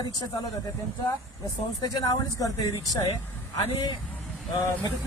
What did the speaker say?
रिक्षा चालवत होते, त्यांच्या या संस्थेच्या नावानेच करते ही रिक्षा आहे आणि म्हणजे.